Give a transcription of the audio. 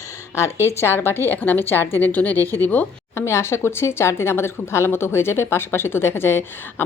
আর এই 4 বাটি এখন আমি 4 দিনের জন্য রেখে দিব। আমি আশা করছি 4 দিন আমাদের খুব ভালো মতো হয়ে যাবে। পাশাপাশি তো দেখা যায়।